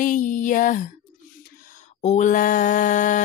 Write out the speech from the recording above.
أولئك.